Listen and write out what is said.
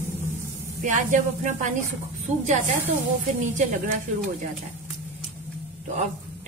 प्याज जब अपना पानी सूख जाता है तो वो फिर नीचे लगना शुरू हो जाता है। तो अब।